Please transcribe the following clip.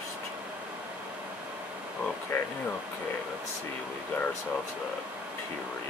Okay, let's see. We got ourselves a period.